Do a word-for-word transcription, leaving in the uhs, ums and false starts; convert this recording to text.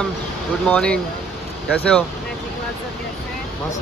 Good morning, कैसे हो? मस्त.